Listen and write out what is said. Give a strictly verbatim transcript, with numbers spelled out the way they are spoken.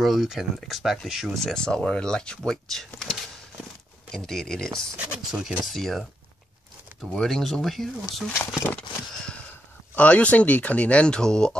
You can expect the shoes is uh, very lightweight. Indeed it is. So you can see uh, the wordings over here also. Uh, using the Continental.